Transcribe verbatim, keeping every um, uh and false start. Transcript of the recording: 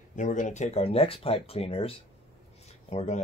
Then we're gonna take our next pipe cleaners and we're gonna